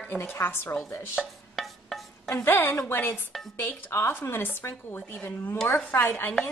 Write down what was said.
In a casserole dish. And then when it's baked off, I'm going to sprinkle with even more fried onions.